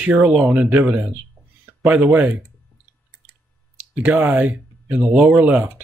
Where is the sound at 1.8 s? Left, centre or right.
Right.